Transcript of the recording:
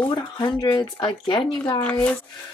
Hundreds again, you guys.